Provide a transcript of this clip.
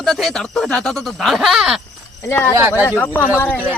નથી ધડતો જતો તો ધડ. એટલે આ તો બધા ગપ્પા મારે.